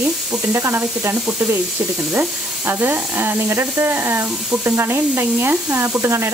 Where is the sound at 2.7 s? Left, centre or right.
Right.